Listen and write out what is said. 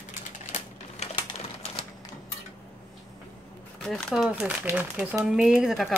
Estos que son mix de cacao.